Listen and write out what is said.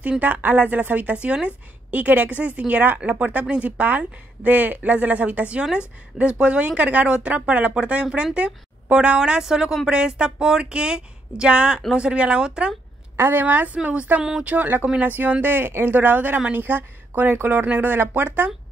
Distinta a las de las habitaciones y quería que se distinguiera la puerta principal de las de las habitaciones. Después voy a encargar otra para la puerta de enfrente. Por ahora solo compré esta porque ya no servía la otra. Además me gusta mucho la combinación de el dorado de la manija con el color negro de la puerta.